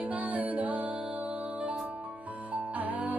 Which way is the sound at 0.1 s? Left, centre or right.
Right.